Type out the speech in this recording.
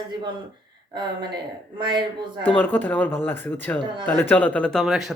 জীবন মানে মায়ের বোঝা। তোমার কথাটা আমার ভালো লাগছে, বুঝছো? তাহলে চলো, তাহলে তো আমরা একসাথে।